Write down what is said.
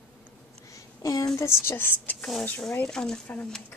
And this just goes right on the front of my